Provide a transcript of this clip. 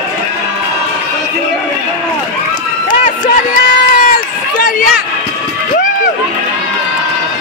Soria! Soria!